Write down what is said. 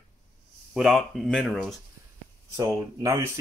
without minerals. So now you see.